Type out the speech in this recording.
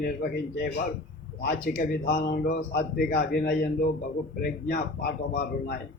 నిర్వహించేవారు. వాచిక విధానంలో, సాత్విక అభినయంలో బహు ప్రజ్ఞ పాటవారున్నాయి.